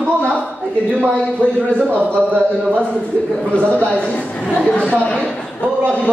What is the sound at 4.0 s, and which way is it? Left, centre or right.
A woman's voice, left.